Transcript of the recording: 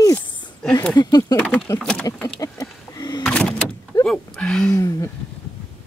Whoa.